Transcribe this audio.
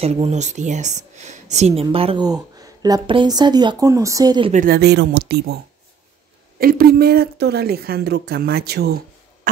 Algunos días. Sin embargo, la prensa dio a conocer el verdadero motivo. El primer actor Alejandro Camacho.